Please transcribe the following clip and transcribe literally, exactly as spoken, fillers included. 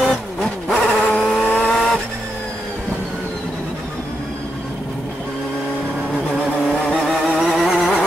(no speech)